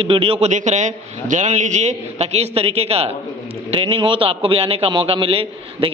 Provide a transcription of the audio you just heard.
Video को देख रहे हैं, जलन लीजिए ताकि इस तरीके का ट्रेनिंग हो तो आपको भी आने का मौका मिले। देखिए।